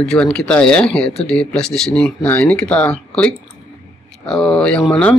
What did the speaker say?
Tujuan kita ya, yaitu di flashdisk ini. Nah, ini kita klik yang mana.